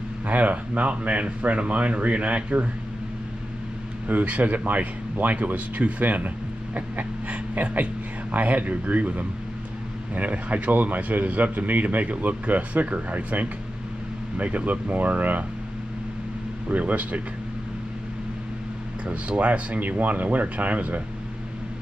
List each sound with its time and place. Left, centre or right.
0.3 s speech: right
4.1 s speech: right
16.6 s speech: right
19.0 s speech: right